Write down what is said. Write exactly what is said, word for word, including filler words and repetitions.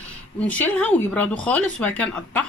ونشيلها ويبردوا خالص، وبعد كده نقطعهم.